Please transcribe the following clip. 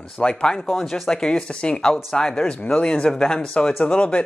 Like pine cones, just like you're used to seeing outside, there's millions of them, so it's a little bit